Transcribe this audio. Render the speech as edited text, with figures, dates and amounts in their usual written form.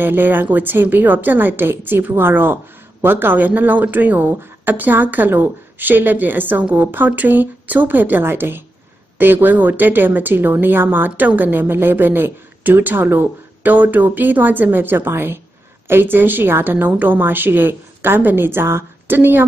လေတံကိုချိန်ပြီးတော့ပြက်လိုက်တဲ့ကြည်ဖူးကတော့ဝက်ကောင်ရဲ့နှလုံးအတွင်းကိုအဖျားခတ်လို့ရှေ့လက်ပြင်အစုံကိုဖောက်ထွင်းချိုးဖဲ့ပစ်လိုက်တယ်။သေကွင်းကိုတက်တယ်မထီလို့နေရာမှာတုံကနေမလဲပဲနဲ့ဒူးထောက်လို့တောတိုပြေးသွားခြင်းပဲဖြစ်ပါတယ်။အိတ်ကျင်းရှိရာတနုံတော်မှာရှိတဲ့ကိုင်းပနေကြားတနေရာ။